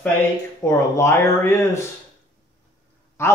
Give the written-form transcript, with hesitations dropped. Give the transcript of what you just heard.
Fake or a liar is? I